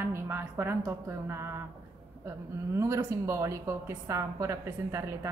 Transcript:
Anni, ma il 48 è un numero simbolico che sta un po' a rappresentare l'età.